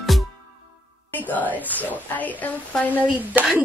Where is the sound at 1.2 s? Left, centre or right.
Left.